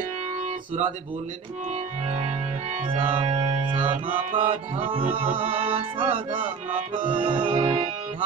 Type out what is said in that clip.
سراں دے بول نیں۔ سا سا ما پا دھا سا دھا ما پا۔